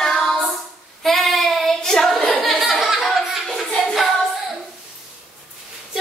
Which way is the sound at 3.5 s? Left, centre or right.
Centre.